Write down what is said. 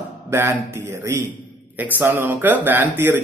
Band theory. എക്സാമിന് നമുക്ക് band theory.